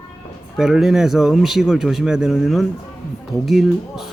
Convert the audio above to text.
베를린에서 음식을 조심해야 되는 이유는 독일.